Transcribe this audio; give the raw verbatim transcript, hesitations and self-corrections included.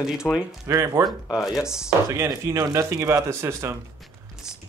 D twenty. Very important. Uh, yes. So again, if you know nothing about the system,